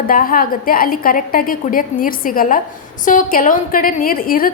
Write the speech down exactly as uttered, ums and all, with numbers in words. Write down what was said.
ದಾಹ ಆಗುತ್ತೆ, ಅಲ್ಲಿ ಕರೆಕ್ಟಾಗಿ ಕುಡಿಯೋಕ್ಕೆ ನೀರು ಸಿಗಲ್ಲ. ಸೊ ಕೆಲವೊಂದು ಕಡೆ ನೀರು ಇರುತ್ತೆ.